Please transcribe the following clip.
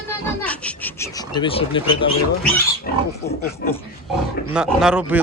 Дивись, щоб не придавило. Ох, ох, ох, ох. Наробила.